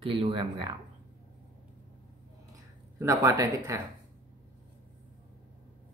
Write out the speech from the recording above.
Kg gạo. Chúng ta qua trang tiếp theo.